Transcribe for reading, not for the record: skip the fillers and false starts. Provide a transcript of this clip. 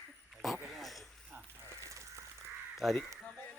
കാരി.